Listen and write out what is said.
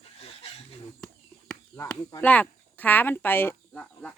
ละมันก่อน ลากขามันไป ละละ